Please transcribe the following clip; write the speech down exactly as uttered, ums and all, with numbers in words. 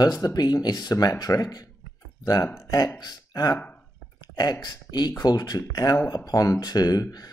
Because the beam is symmetric, that x at x equals to L upon two.